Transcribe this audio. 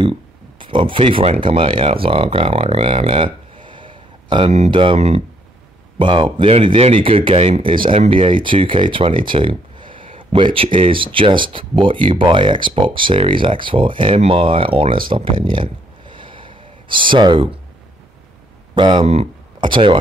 FIFA ain't come out yet, so I can't like that. And well, the only good game is NBA 2K22, which is just what you buy Xbox Series X for, in my honest opinion. So, I tell you what.